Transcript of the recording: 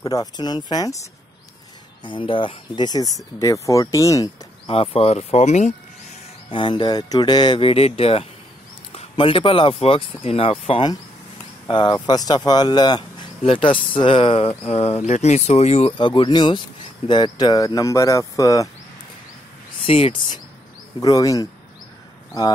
Good afternoon, friends, and this is day 14th of our farming, and today we did multiple of works in our farm. First of all, let me show you a good news that number of seeds growing.